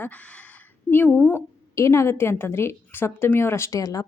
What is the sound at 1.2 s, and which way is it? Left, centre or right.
Speech, left.